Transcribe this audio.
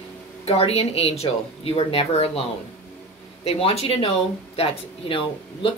Guardian angel, you are never alone. They want you to know that, you know, look.